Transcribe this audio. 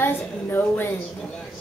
No wind.